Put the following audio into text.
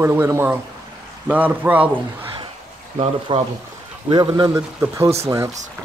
Away tomorrow. Not a problem. Not a problem. We haven't done the post lamps.